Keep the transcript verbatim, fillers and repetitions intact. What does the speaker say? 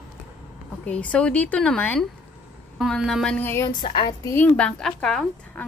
Okay, so dito naman, naman ngayon sa ating bank account, ang